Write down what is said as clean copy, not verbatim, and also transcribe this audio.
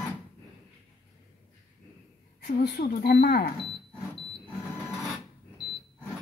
是不是速度太慢了？